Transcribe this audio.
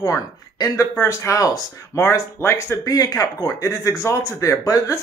In the first house. Mars likes to be in Capricorn. It is exalted there, but this